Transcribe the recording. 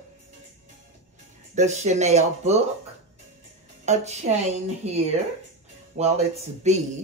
The Chanel book, a chain here. Well, it's bead.